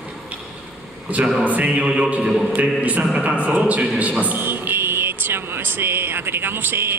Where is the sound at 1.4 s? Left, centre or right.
Right.